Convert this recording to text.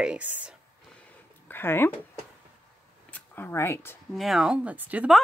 Base. Okay. All right, now let's do the box.